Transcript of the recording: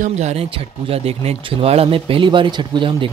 हम जा रहे हैं छठ पूजा देखने छिंदवाड़ा में। पहली बार ये छठ पूजा हम देखने।